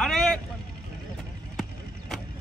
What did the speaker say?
Allez.